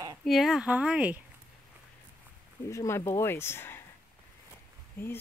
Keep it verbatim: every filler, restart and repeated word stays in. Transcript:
Yeah, hi. These are my boys. These